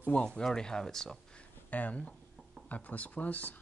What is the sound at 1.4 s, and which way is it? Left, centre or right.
Speech, left.